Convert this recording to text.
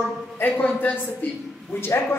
Echo intensity, which echo